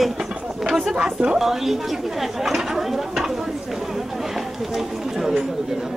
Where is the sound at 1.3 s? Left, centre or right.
Centre.